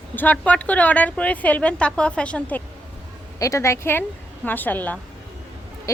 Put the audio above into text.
ঝটপট করে অর্ডার করে ফেলবেন তাকওয়া ফ্যাশন থেকে। এটা দেখেন মাশাল্লাহ।